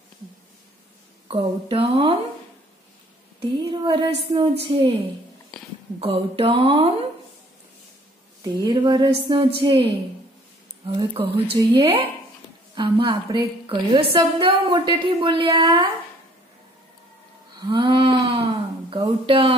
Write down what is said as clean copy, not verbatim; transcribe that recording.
ગૌતમ 13 વર્ષનો છે. ગૌતમ 13 વર્ષનો છે. હવે કહો જોઈએ, આમાં આપણે કયો શબ્દ મોટેથી બોલ્યા? હા, ગૌતમ.